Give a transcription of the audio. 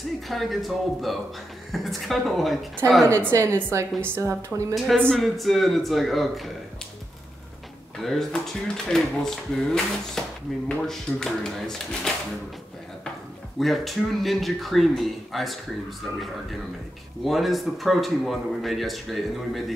It kind of gets old though. It's kind of like 10 minutes in, it's like we still have 20 minutes. 10 minutes in, it's like, okay. There's the 2 tablespoons. I mean, more sugar in ice cream is never a bad thing. We have 2 Ninja Creami ice creams that we are gonna make. One is the protein one that we made yesterday, and then we made the